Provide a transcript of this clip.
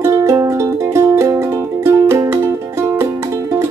(no speech)